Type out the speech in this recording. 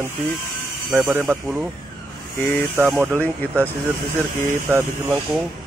Lebarnya 40. Kita modeling, kita sisir-sisir, kita bikin lengkung.